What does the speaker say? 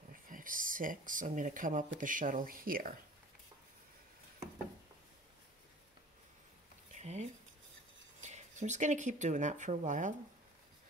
4, 5, 6. I'm going to come up with the shuttle here. Okay. So I'm just going to keep doing that for a while.